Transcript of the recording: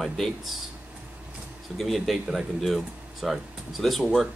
My dates. So give me a date that I can do. Sorry. So this will work.